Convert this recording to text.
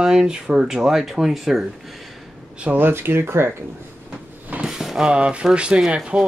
Finds for July 23rd. So let's get it cracking. First thing I pull